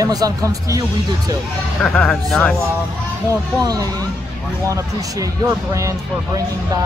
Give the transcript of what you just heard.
Amazon comes to you, we do too. Nice. So more importantly, we want to appreciate your brand for bringing back.